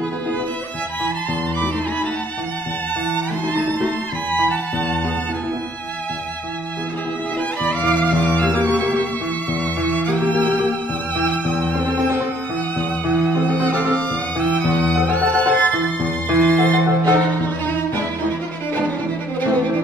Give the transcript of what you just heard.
(no speech)